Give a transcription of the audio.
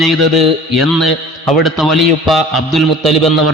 ചെയ്തത് എന്ന് അവിടുത്തെ വലിയുപ്പ അബ്ദുൽ മുത്തലിബ് എന്നവർ.